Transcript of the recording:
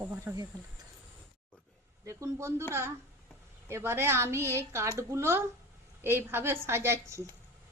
Over হয়ে গেল। দেখুন বন্ধুরা, এবারে আমি এই কাঠগুলো এইভাবে সাজাচ্ছি।